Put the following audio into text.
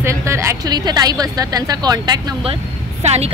असेल तर ॲक्च्युली इथे ताई बसतात, त्यांचा कॉन्टॅक्ट नंबर सानिका.